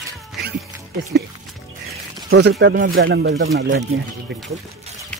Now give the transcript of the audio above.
इसलिए। हो सकता है तुम्हें ब्रांड एम्बेसडर बना ले अपने। हाँ जी बिल्कुल।